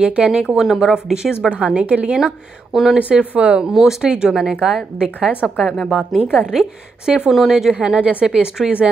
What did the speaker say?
ये कहने को वो number of dishes बढ़ाने के लिए ना उन्होंने सिर्फ मोस्टली जो मैंने कहा देखा है, सबका मैं बात नहीं कर रही, सिर्फ उन्होंने जो है ना जैसे पेस्ट्रीज़ हैं।